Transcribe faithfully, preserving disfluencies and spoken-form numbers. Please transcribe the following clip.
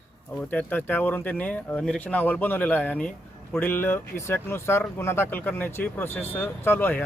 अ, त्या त्या- त्यावरून त्यांनी अ, निरीक्षण अहवाल बनवलेला आहे आणि पुढील इसॅकनुसार गुन्हा दाखल करण्याची प्रोसेस चालू आहे.